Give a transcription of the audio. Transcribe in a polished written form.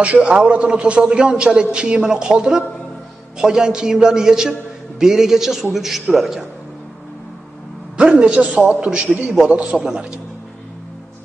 Shu avratini to'sadiganchalik kiyimini qoldirib, qolgan kiyimlarni yechib, beligacha suvga tushib turar ekan. Bir necha soat turishligi ibodat hisoblanar ekan.